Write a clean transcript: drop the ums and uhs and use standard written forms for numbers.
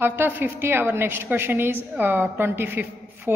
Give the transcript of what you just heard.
After 50, our next question is 24th.